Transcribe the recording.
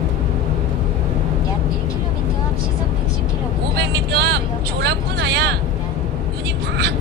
약 1km 앞 시속 110km. 500m 앞 졸았구나야. 눈이 막.